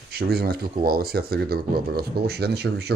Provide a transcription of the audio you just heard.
Що ви зі мною спілкувалися, я це відео виклав обов'язково, що я нічого від чого.